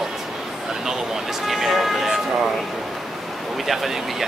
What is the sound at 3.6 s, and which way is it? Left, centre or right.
Speech, centre.